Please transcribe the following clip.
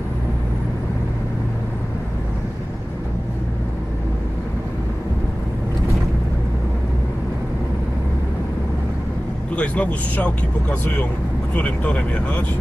Tutaj znowu strzałki pokazują, którym torem jechać.